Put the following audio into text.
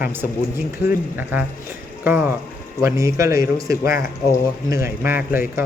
ความสมบูรณ์ยิ่งขึ้นนะคะ ก็วันนี้ก็เลยรู้สึกว่าโอ้เหนื่อยมากเลยก็